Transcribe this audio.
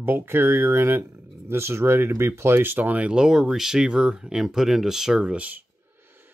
Bolt carrier in it. This is ready to be placed on a lower receiver and put into service.